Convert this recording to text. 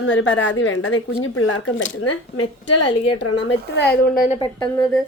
എന്നൊരു പരാതി വേണ്ട. അതേ കുഞ്ഞു പിള്ളേർക്കും പറ്റുന്ന മെറ്റൽ അലിഗേറ്ററാണ്. മെറ്റൽ ആയതുകൊണ്ട് തന്നെ പെട്ടെന്ന് അത്